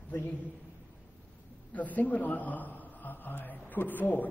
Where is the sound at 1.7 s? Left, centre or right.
Left.